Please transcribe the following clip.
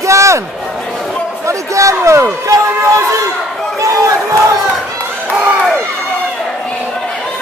Again! Not again, Roo! Go, Rosie! Forward, Rosie!